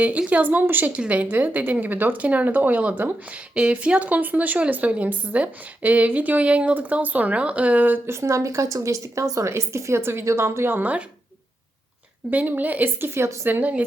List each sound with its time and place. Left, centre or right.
0.0 s a woman's voice: right
8.1 s a woman's voice: right
12.3 s a woman's voice: right
13.5 s a woman's voice: right